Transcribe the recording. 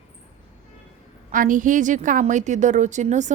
आणि हे जे काम आहे ते दररोजचे न.